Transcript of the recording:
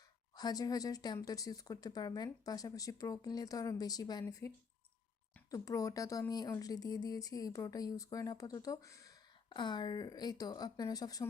হাজার হাজার templates use করতে পারবেন। পাশাপাশি প্রো কিনলে তো আরও বেশি বেনিফিট। তো প্রোটা তো আমি অলরেডি দিয়ে দিয়েছি, এই প্রোটা ইউজ করেন আপাতত। আর এই তো আপনারা সবসময়।